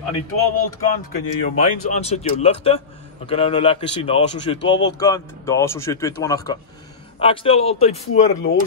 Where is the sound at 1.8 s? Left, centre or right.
Centre.